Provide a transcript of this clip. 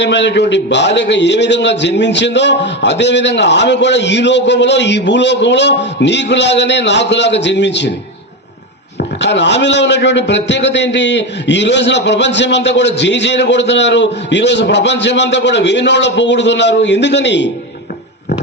అయినటువంటి బాలిక ఏ విధంగా జన్మించిందో అదే విధంగా ఆమె కూడా ఈ లోకంలో, ఈ భూలోకంలో నీకులాగానే నాకులాగా జన్మించింది. కానీ ఆమెలో ఉన్నటువంటి ప్రత్యేకత ఏంటి? ఈ రోజున ప్రపంచమంతా కూడా జై జైలు కొడుతున్నారు. ఈ రోజు ప్రపంచమంతా కూడా వేణోళ్ళ పొగుడుతున్నారు. ఎందుకని?